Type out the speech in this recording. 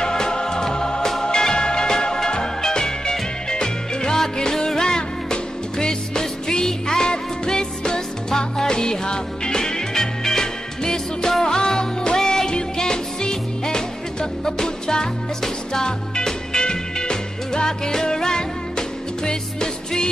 Rocking around the Christmas tree at the Christmas party hop. Mistletoe hung where you can see every couple tries to stop. Rocking around the Christmas tree.